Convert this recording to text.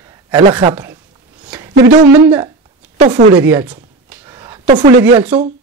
على خاطره. نبداو من الطفولة ديالته. الطفولة ديالته.